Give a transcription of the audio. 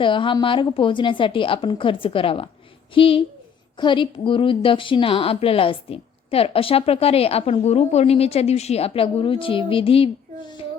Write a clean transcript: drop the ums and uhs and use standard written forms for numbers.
हा मार्ग पोहोचण्यासाठी आपण खर्च करावा. ही खरी गुरुदक्षिणा आपल्याला असते. तर अशा प्रकारे आपण गुरुपौर्णिमेच्या दिवशी आपल्या गुरुची विधी.